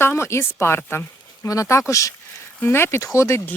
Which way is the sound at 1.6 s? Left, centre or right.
Left.